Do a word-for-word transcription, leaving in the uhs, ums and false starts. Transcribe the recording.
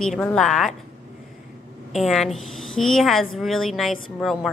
Feed him a lot. And he has really nice real